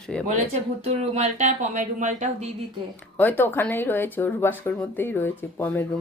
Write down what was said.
বলেছে ভুতুর রুমালটা, পমের রুমালটাও দিয়ে দিতে। ওই তো ওখানেই রয়েছে, ওর বাস্কর মধ্যেই রয়েছে পমের।